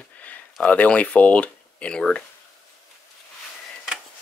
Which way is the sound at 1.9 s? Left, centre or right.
Centre.